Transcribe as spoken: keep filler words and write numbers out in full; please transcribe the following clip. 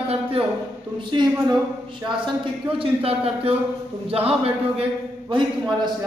करते हो, तुम सिंह बनो, शासन की क्यों चिंता करते हो, तुम जहां बैठोगे वही तुम्हारा।